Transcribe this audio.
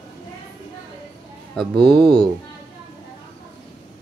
আব্বু।